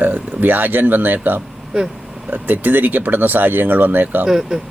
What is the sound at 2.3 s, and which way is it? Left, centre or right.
Speech, right.